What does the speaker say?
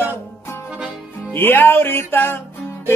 Y ahorita.